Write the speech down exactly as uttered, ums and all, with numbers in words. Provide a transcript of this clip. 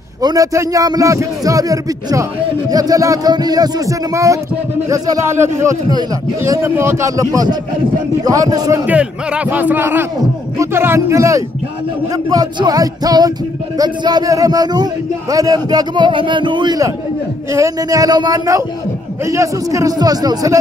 እውነተኛ አምላክ እግዚአብሔር ብቻ የተላከውን ኢየሱስን ማወቅ የዘላለም ሕይወት ነው ይላል። ይህንም ማወቅ አለባችሁ። ዮሐንስ ወንጌል ምዕራፍ አስራ አራት ቁጥር አንድ ላይ ልባችሁ አይታወክ፣ በእግዚአብሔር እመኑ፣ በእኔም ደግሞ እመኑ ይላል። ይህንን ያለው ማን ነው? ኢየሱስ ክርስቶስ ነው። ስለ